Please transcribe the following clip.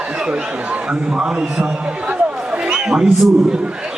ನನಗೆ ಬಹಳ ಇಷ್ಟ. ಮೈಸೂರು.